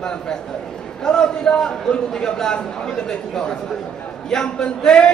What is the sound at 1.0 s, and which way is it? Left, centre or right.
A man's voice, left.